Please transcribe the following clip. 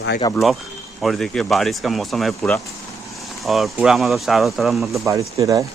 भाई का ब्लॉग। और देखिए बारिश का मौसम है पूरा, और पूरा मतलब चारों तरफ मतलब बारिश दे रहा है।